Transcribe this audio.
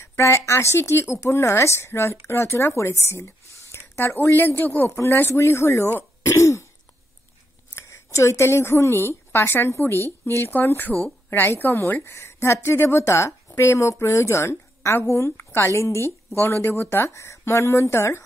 প্রায় ৮০টি উপন্যাস রচনা করেছেন। তার উল্লেখযোগ্য উপন্যাসগুলি হল চৈতালি ঘূর্ণি, পাষাণপুরী, নীলকণ্ঠ, রাইকমল, ধাত্রীদেবতা, প্রেম ও প্রয়োজন, আগুন, কালিন্দী, গণদেবতা, মন্বন্তর।